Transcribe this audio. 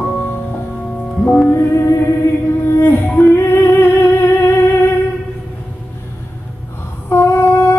Bring him home.